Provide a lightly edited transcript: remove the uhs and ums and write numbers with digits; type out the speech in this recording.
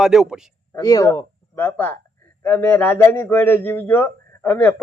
દેવું પડશે. એ હો. બાપા, તમે રાજાની કોયડે જીવજો, અમે.